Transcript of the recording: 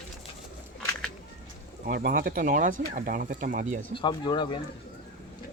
আমার বাঁ হাতেরটা নড় আছে আর ডান হাতেরটা মাদি আছে। সব জোড়া বেন।